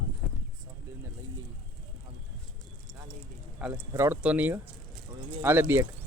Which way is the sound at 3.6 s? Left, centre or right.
Centre.